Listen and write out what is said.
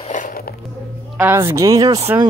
As Gator 70.